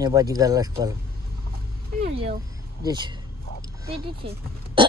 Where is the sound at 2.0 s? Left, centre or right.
Centre.